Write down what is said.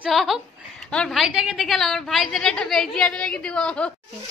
সব আমার ভাইটাকে দেখালাম, আমার ভাই যেটা একটা বেজি আছে নাকি দিব।